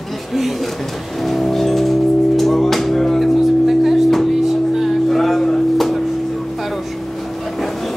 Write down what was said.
Музыка такая, что плещет на хороший.